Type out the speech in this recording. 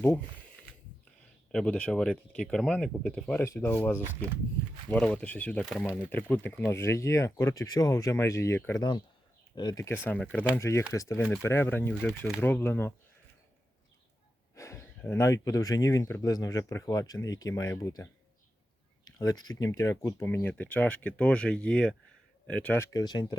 Був. Треба буде ще варити такі кармани, купити фари сюди у вазовські, варувати ще сюди кармани. Трикутник у нас вже є. Коротше, всього вже майже є. Кардан таке саме. Кардан вже є, хрестовини перебрані, вже все зроблено. Навіть по довжині він приблизно вже прихвачений, який має бути. Але чуть-чуть ним треба кут поміняти. Чашки теж є. Чашки лише треба.